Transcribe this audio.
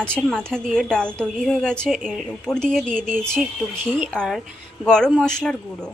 মাছের মাথা দিয়ে ডাল তৈরি হয়ে গেছে। এর উপর দিয়ে দিয়ে দিয়েছি একটু ঘি আর গরম মশলার গুঁড়ো।